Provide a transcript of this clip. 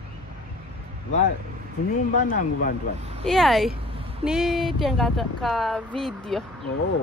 Kunyumba nangu bantu bati? Iyayi, nitenga ka video. Oh.